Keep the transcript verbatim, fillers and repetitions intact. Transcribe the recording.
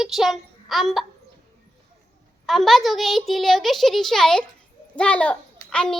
शिक्षण आंबा अंबाजोगाई येथील योगेश्वरी शाळेत झालं आणि.